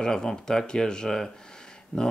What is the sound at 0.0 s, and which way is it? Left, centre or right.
Speech, centre.